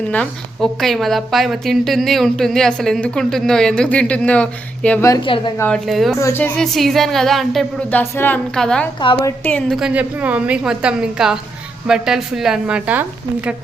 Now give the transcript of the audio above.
ఉన్నాం. ఒక్క ఈమె తప్ప. ఈమె తింటుంది ఉంటుంది, అసలు ఎందుకు ఉంటుందో ఎందుకు తింటుందో ఎవరికి అర్థం కావట్లేదు. ఇప్పుడు వచ్చేసి సీజన్ కదా, అంటే ఇప్పుడు దసరా అని కదా, కాబట్టి ఎందుకని చెప్పి మా మమ్మీకి మొత్తం ఇంకా బట్టలు ఫుల్ అనమాట. ఇంకా.